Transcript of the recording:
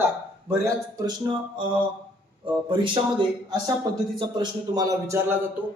बऱ्याच प्रश्न परीक्षामध्ये अशा पद्धतीचा प्रश्न तुम्हाला विचारला जातो.